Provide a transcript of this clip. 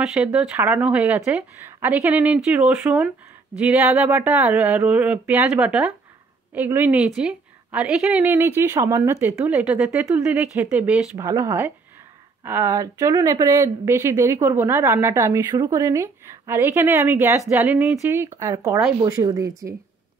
সেদ্ধ ছাড়ানো হয়ে গেছে। আর এখানে নিয়েছি রসুন, জিরে আদা বাটা আর পেঁয়াজ বাটা, এগুলোই নিয়েছি। আর এখানে নিয়ে নিয়েছি সামান্য তেঁতুল, এটাতে তেঁতুল দিলে খেতে বেশ ভালো হয়। আর চলুন এরপরে বেশি দেরি করব না, রান্নাটা আমি শুরু করে নিই। আর এখানে আমি গ্যাস জ্বালিয়ে নিয়েছি আর কড়াই বসিয়েও দিয়েছি।